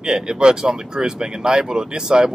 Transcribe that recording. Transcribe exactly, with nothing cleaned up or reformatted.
Yeah, it works on the cruise being enabled or disabled.